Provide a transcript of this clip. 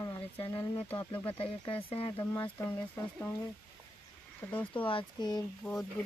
हमारे चैनल में। तो आप लोग बताइए कैसे हैं? एकदम मस्त होंगे, स्वस्थ होंगे। तो दोस्तों आज की बहुत।